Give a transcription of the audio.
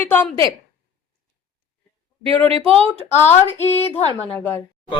Pritam Deb. Bureau report, RE Dharmanagar.